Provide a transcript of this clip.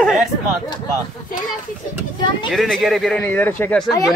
Ters mantık bak. Birini geri birini ileri çekersen.